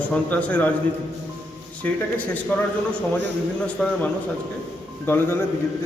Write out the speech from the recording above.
সন্ত্রাসের রাজনীতি, সেইটাকে শেষ করার জন্য সমাজের বিভিন্ন স্তরের মানুষ আজকে দলে দলে বিজেপিতে।